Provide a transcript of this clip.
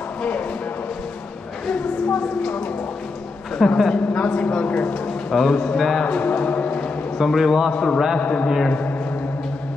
There's a swastika on the wall. Nazi bunker. Oh snap. Somebody lost a raft in here.